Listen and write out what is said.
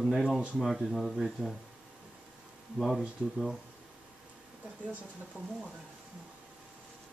Nederlanders gemaakt is, maar dat weet Laurens natuurlijk wel. Ik dacht deels van de Pomoren nog.